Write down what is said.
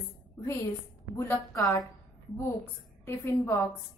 Wheels, bullock cart, books, tiffin box.